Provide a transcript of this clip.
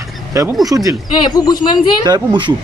Se pou bouch ou di l. Eh, pou bouch mwen m di l? Se pou bouch ou.